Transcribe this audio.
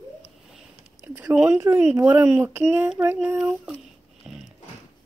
If you're wondering what I'm looking at right now,